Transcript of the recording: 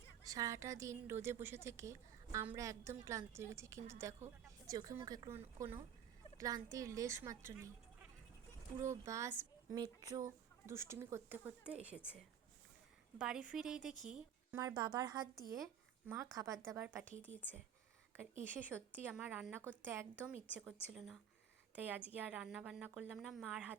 সারাটা দিন রোদে বসে থেকে আমরা একদম ক্লান্ত হয়ে গেছি, কিন্তু দেখো চোখে মুখে কোনো ক্লান্তির লেশ মাত্র নেই। পুরো বাস, মেট্রো দুষ্টুমি করতে করতে এসেছে। বাড়ি ফিরেই দেখি আমার বাবার হাত দিয়ে মা খাবার দাবার পাঠিয়ে দিয়েছে, কারণ এসে সত্যি আমার রান্না করতে একদম ইচ্ছে করছিল না, তাই আজকে আর রান্না বান্না করলাম না। মার হাত।